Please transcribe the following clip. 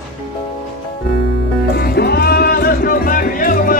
All right, let's go back the other way.